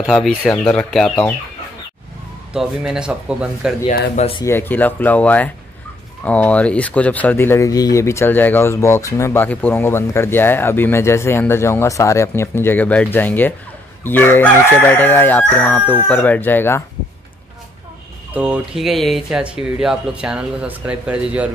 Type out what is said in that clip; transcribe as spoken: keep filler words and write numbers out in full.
था, अभी इसे अंदर रख के आता हूँ। तो अभी मैंने सबको बंद कर दिया है, बस ये अकेला खुला हुआ है और इसको जब सर्दी लगेगी ये भी चल जाएगा उस बॉक्स में। बाकी पूरों को बंद कर दिया है। अभी मैं जैसे ही अंदर जाऊंगा सारे अपनी अपनी जगह बैठ जाएंगे। ये नीचे बैठेगा या फिर वहाँ पे ऊपर बैठ जाएगा। तो ठीक है, यही थी आज की वीडियो। आप लोग चैनल को सब्सक्राइब कर दीजिए और।